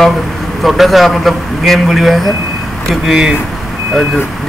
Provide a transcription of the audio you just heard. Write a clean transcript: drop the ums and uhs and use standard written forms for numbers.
छोटा सा मतलब गेम वीडियो है, क्योंकि।